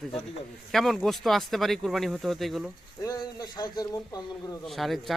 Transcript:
কেমন গোস্ত আসতে পারে কুরবানি হতে হতে এগুলো? এই 4.5 মণ 5 মণ করে ওজন। 4.5।